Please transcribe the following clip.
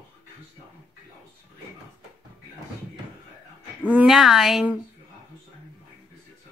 Nein.